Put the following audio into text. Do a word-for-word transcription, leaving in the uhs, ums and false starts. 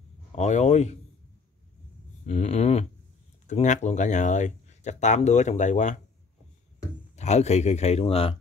Ôi ôi. Ừ, ừ. Cứng ngắc luôn cả nhà ơi. Chắc tám đứa trong đây quá. Thở khì khì khì luôn nè.